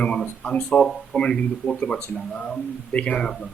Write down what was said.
মানুষ, আমি সব কমেন্ট কিন্তু পড়তে পারছি না, দেখে নেন আপনারা।